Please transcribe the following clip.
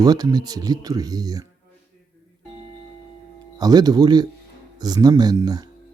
Відбуватиметься літургія. Але доволі знаменна.